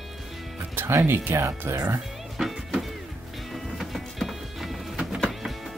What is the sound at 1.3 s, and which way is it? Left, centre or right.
Speech, right.